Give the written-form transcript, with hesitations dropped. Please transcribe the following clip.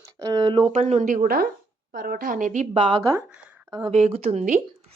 లోపల నుండి కూడా పరోటా అనేది బాగా వేగుతుంది.